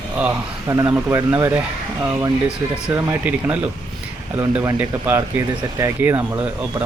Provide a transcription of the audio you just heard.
കാരണം നമുക്ക് വരുന്നവരെ വണ്ടി സുരക്ഷിതമായിട്ടിരിക്കണമല്ലോ. അതുകൊണ്ട് വണ്ടിയൊക്കെ പാർക്ക് ചെയ്ത് സെറ്റാക്കി നമ്മൾ.